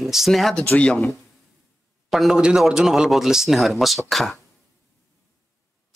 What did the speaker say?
ସ୍ନେହାତ ଜୁୟମ, ପାଣ୍ଡବ ଯେମିତି ଅର୍ଜୁନ ଭଲ ପାଉଥିଲେ ସ୍ନେହରେ, ମୋ ସଖା।